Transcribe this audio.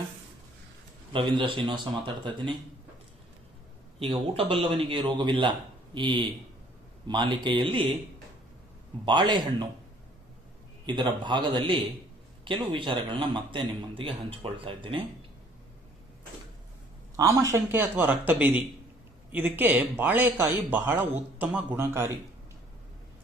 ರವೀಂದ್ರ ಶ್ರೀನಿವಾಸ ಮಾತಾಡ್ತಾ ಇದ್ದೀನಿ. ಈಗ ಊಟ ಬಲ್ಲವನಿಗೆ ರೋಗವಿಲ್ಲ ಈ ಮಾಲಿಕೆಯಲ್ಲಿ ಬಾಳೆಹಣ್ಣು ಇದರ ಭಾಗದಲ್ಲಿ ಕೆಲವು ವಿಚಾರಗಳನ್ನ ಮತ್ತೆ ನಿಮ್ಮೊಂದಿಗೆ ಹಂಚಿಕೊಳ್ತಾ ಇದ್ದೀನಿ. ಆಮಶಂಕೆ ಅಥವಾ ರಕ್ತಭೇದಿ, ಇದಕ್ಕೆ ಬಾಳೆಕಾಯಿ ಬಹಳ ಉತ್ತಮ ಗುಣಕಾರಿ.